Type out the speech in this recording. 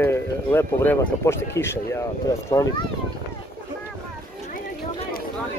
Lepo vreme, kad počne kiša, ja treba skloniti.